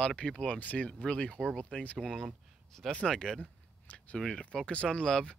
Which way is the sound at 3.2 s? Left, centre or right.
Centre.